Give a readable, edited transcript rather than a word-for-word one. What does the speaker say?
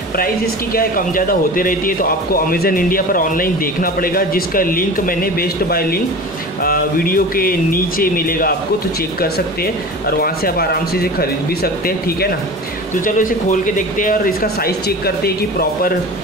Price इसकी क्या है, कम ज़्यादा होते रहती है, तो आपको अमेजन इंडिया पर ऑनलाइन देखना पड़ेगा, जिसका लिंक मैंने best bye link video के नीचे मिलेगा आपको, तो चेक कर सकते हैं और वहाँ से आप आराम से इसे ख़रीद भी सकते हैं, ठीक है ना। तो चलो इसे खोल के देखते हैं और इसका साइज़ चेक करते हैं कि प्रॉपर।